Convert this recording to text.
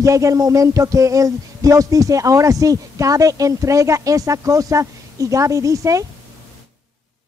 Llega el momento que Dios dice, ahora sí, Gaby, entrega esa cosa. Y Gaby dice,